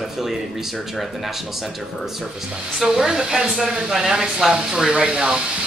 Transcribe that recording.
Affiliated researcher at the National Center for Earth Surface Dynamics. So we're in the Penn Sediment Dynamics Laboratory right now.